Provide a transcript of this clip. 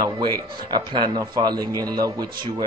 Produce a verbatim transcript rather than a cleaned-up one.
Wait. I plan on falling in love with you.